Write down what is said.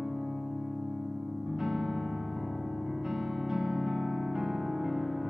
(no speech)